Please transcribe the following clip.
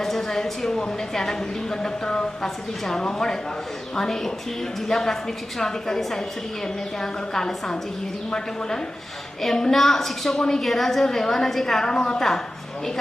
હાજર રહેલ છે એવું અમને ત્યાંના બિલ્ડિંગ કંડક્ટર પાસેથી જાણવા મળે અને એથી જિલ્લા પ્રાથમિક શિક્ષણાધિકારી સાહેબશ્રીએ એમને ત્યાં આગળ કાલે સાંજે હિયરિંગ માટે બોલાવેલ. એમના શિક્ષકોની ગેરહાજર રહેવાના જે કારણો હતા એ.